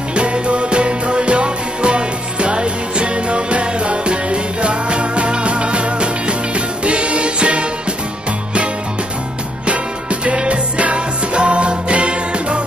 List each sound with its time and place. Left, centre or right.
0.1 s music: right
10.2 s music: right